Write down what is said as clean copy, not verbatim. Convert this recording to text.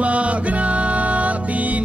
La gratitud.